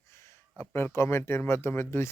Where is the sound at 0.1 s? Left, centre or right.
Left.